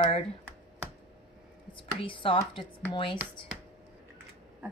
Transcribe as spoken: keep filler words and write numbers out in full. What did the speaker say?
It's pretty soft, it's moist.